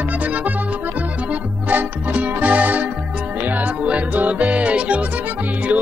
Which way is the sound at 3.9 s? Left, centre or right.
Right.